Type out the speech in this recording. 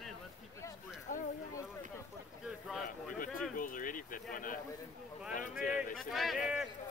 Let's keep it square. Oh, yeah. Yeah, we've got two goals already for that one volunteer. They sit there.